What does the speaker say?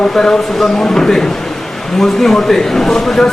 उतार्यावर सुद्धा नोंद होते, मोजणी होते, परंतु ज्या